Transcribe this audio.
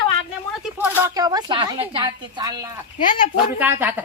वागण्यामुळे ती पोर डोक्यावर बसली माहिती का? चालला चालते चालला. बरं, मी काय आता?